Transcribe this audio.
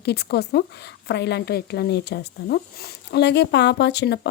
Kids కోసం fry లాంటివి ఎట్లానే చేస్తాను. అలాగే పాప చిన్న.